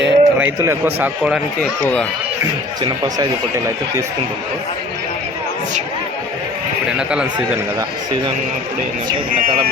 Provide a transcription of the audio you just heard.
రైతులు ఎక్కువ సాక్కోవడానికి ఎక్కువగా చిన్న సైజు పొట్టేలు అయితే తీసుకుంటున్నారు. ఇప్పుడు ఎండాకాలం సీజన్ కదా, సీజన్ అప్పుడు ఏంటంటే ఎండాకాలం.